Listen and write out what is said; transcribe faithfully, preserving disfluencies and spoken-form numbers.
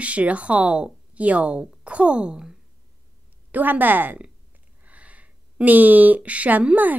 时候有空？ 또 한 번. 你什么